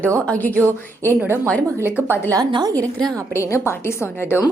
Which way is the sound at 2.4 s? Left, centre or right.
Right.